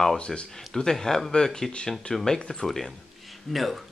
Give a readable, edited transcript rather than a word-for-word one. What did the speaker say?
Houses, do they have a kitchen to make the food in? No.